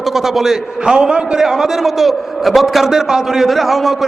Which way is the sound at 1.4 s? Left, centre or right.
Centre.